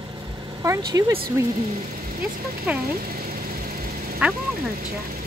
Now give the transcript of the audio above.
Aren't you a sweetie? It's okay. I won't hurt you.